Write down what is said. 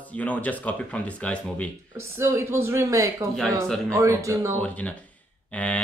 You know, just copy from this guy's movie. So it was remake of Yeah, it's a remake original. Of the original.